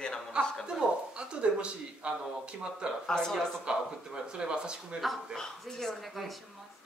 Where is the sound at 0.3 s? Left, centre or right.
Centre.